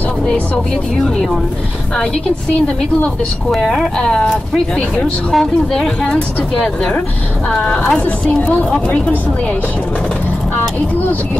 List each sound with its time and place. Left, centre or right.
3.5 s speech: centre
4.7 s a woman's voice: centre